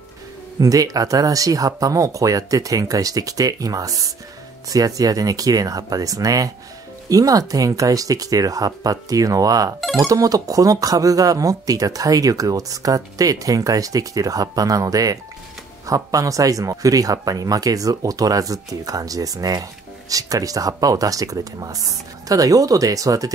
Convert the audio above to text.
で、新しい葉っぱもこうやって展開してきています。ツヤツヤでね、綺麗な葉っぱですね。今展開してきている葉っぱっていうのは、もともとこの株が持っていた体力を使って展開してきている葉っぱなので、葉っぱのサイズも古い葉っぱに負けず劣らずっていう感じですね。しっかりした葉っぱを出してくれてます。ただ、用土で育てて